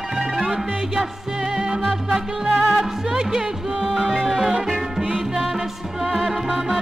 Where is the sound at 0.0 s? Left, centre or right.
Centre.